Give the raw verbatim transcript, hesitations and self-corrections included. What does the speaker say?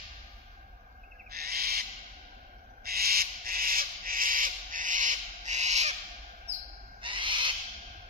(no speech)